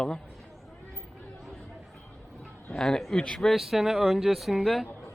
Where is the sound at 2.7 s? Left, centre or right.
Centre.